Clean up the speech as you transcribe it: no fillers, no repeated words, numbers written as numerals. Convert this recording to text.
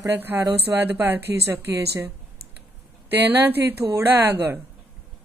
આપણે ખારો સ્વાદ પારખી શકીએ છીએ. તેનાથી થોડા આગળ.